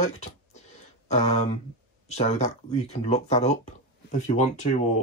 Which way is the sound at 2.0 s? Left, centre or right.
Centre.